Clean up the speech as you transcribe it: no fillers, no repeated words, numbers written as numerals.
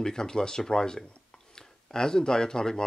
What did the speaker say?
Becomes less surprising. As in diatonic